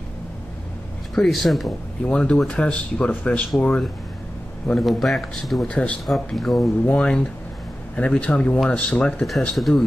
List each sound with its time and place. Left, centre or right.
1.1 s a man's voice: centre
2.0 s speech: centre
4.7 s a man's voice: centre
5.7 s speech: centre
6.0 s a man's voice: centre
6.9 s speech: centre
9.4 s a man's voice: centre